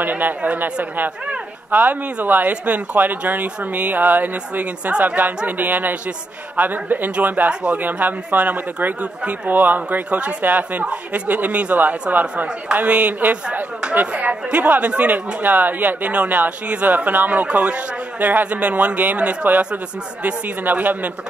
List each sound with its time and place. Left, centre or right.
0.0 s a man's voice: right